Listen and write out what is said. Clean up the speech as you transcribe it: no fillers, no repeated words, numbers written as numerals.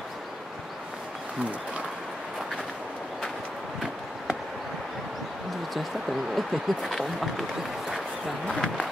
うん。どっちしたってね。ほんま。